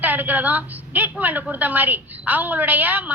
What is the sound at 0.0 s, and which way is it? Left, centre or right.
A woman's voice, right.